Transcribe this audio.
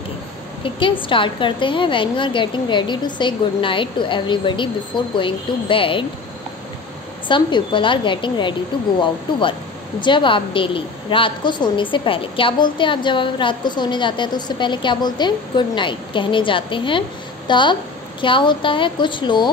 ठीक है, स्टार्ट करते हैं। When you are getting ready to say good night to everybody before going to bed, some people are getting ready to go out to work. जब आप daily रात को सोने से पहले क्या बोलते हैं? आप जब आप रात को सोने जाते हैं तो उससे पहले क्या बोलते हैं? गुड नाइट कहने जाते हैं। तब क्या होता है, कुछ लोग।